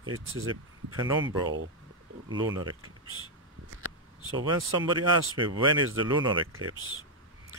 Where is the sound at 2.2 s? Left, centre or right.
Centre.